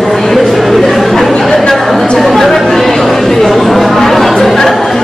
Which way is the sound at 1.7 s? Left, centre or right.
Centre.